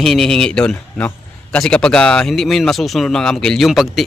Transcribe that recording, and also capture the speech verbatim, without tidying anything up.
Hinihingi doon, no? Kasi kapag ah, hindi mo yun masusunod, mga kamukil, yung pag